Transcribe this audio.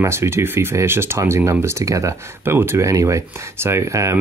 Massively do FIFA here, it's just timesing numbers together, but we'll do it anyway. So